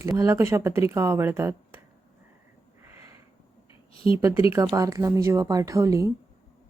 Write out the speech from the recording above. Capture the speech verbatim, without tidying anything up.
मला कशा पत्रिका आवडतात? ही पत्रिका पार्थला मी जेव्हा पाठवली.